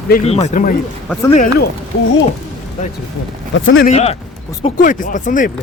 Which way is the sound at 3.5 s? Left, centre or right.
Left.